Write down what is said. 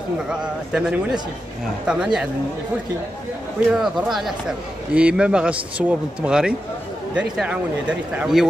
الثمن مناسب. الثمن يعدل يفولكي. ويا برا على حساب. إي ما غاس تصوب ن tmɣarin? Dari taɛawuniya, dari taɛawuniya.